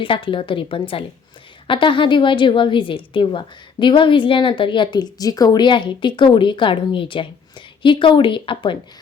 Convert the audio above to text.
टाकलं तरी पण चालेल. आता हा दिवा जेव्हा भिजेल तेव्हा दिवा भिजल्यानंतर यातील जी कवडी आहे ती कवडी काढून घ्यायची आहे. ही कवडी आपण